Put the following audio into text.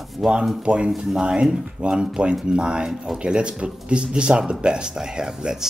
1.9, 1.9. Okay, let's put this. These are the best I have. Let's